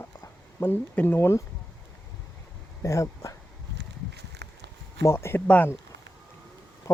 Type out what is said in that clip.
มันเป็นโนน นะครับ เหมาะเฮ็ดบ้าน